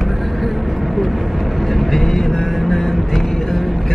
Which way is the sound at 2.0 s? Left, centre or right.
Centre.